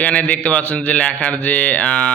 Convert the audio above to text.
এখানে দেখতে পাচ্ছেন যে লেখার যে